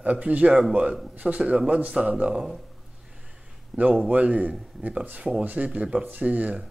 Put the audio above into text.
A plusieurs modes. Ça, c'est le mode standard. Là, on voit les parties foncées et les parties